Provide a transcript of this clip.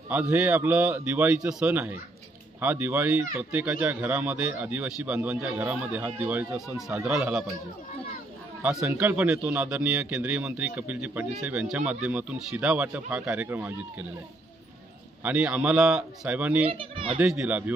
आज हे आपलं दिवाळीचं सण आहे. हा दिवाळी प्रत्येकाच्या घरामध्ये, आदिवासी बांधवांच्या घरामध्ये हा दिवाळीचा सण साजरा झाला पाहिजे. हा संकल्पनेतून आदरणीय केंद्रीय मंत्री कपिलजी पाटील साहेब यांच्या माध्यमातून शिधा वाटप हा कार्यक्रम आयोजित केलेला आहे आणि आम्हाला साहेबांनी आदेश दिला.